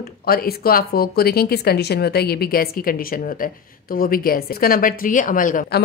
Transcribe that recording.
और इसको आप फोग को देखें किस कंडीशन में होता है, ये भी गैस की कंडीशन में होता है, तो वो भी गैस है। इसका नंबर 3 है अमलगम।